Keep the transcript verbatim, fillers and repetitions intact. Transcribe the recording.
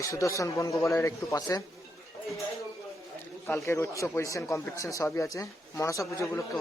সুদর্শন বনগোপালের একটু পাশে। কালকে road show, position, competition সবই আছে মনসা পুজো উপলক্ষে।